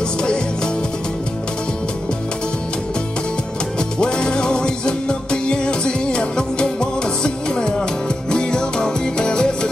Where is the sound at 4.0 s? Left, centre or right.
Centre.